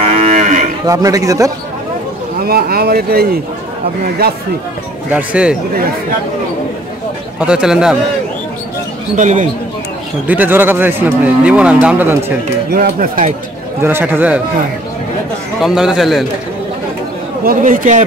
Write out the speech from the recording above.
তো আপনার এটা কি জাতের? আমার এটাই আপনার জার্সি। জার্সি। কত চাইলেন দাম? কোনটা নেবেন? দুইটা জোড়া কত চাইছেন আপনি? নিব না, আমি দামটা জানছি আর কি। জোড়া আপনার 60। জোড়া 60,000? হ্যাঁ। কম দামে তো চাইলেন। কত বেশি চাই?